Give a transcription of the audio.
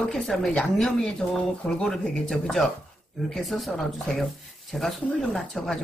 이렇게 썰면 양념이 더 골고루 배겠죠. 그죠? 이렇게 해서 썰어주세요. 제가 손을 좀 다쳐가지고.